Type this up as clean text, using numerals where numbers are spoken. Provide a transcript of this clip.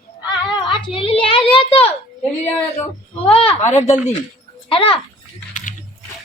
આ ઠેલી લે આ લે તો. ચલી આવે તો. ઓહો. અરે જલ્દી. હેલો.